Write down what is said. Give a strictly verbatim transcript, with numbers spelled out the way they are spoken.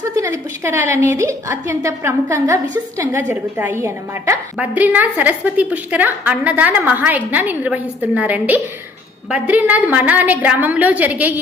సరస్వతి నది పుష్కరాలు అనేది అత్యంత ప్రముఖంగా, విశిష్టంగా జరుగుతాయి అన్నమాట. బద్రీనాథ్ సరస్వతి పుష్కర అన్నదాన మహాయజ్ఞాన్ని నిర్వహిస్తున్నారండి. బద్రీనాథ్ మన అనే గ్రామంలో జరిగే.